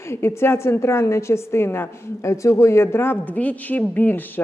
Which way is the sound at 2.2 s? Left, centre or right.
Left.